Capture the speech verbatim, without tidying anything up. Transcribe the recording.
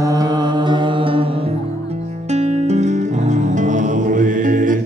Awit.